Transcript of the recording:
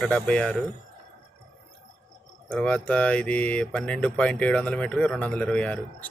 76. తర్వాత ఇది 12.700 మీటర్ 226.